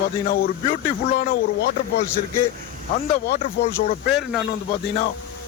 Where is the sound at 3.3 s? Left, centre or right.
Left.